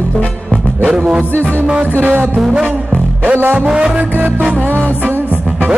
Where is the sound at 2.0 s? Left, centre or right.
Right.